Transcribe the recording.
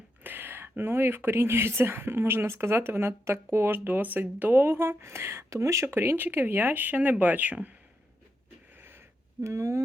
Ну і вкорінюється, можна сказати, вона також досить довго, тому що корінчиків я ще не бачу. Ну,